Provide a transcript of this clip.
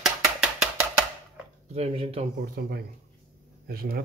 Podemos então pôr também as natas.